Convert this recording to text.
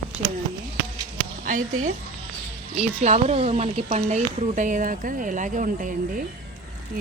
చూడండి. అయితే ఈ ఫ్లవర్ మనకి పండయి ఫ్రూట్ అయ్యేదాకా ఇలాగే ఉంటాయండి.